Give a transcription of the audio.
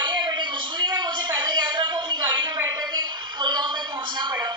में बैठे, मजबूरी में मुझे पैदल यात्रा को अपनी गाड़ी में बैठ करके कोलगांव तक पहुंचना पड़ा।